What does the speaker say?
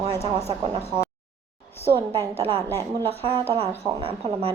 งอย จังหวัดสกลนคร ส่วนแบ่งตลาดและมูลค่าตลาดของน้ำผลไม้